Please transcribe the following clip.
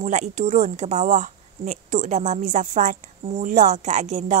Mulai turun ke bawah. Nek Tuk dan Mami Zafran mula ke agenda.